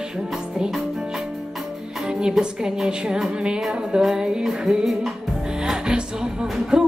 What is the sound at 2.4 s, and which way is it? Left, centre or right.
A woman's voice, centre.